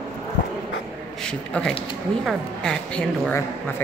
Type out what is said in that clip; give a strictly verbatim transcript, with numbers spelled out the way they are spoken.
Shoot. Okay, we are at Pandora, my favorite.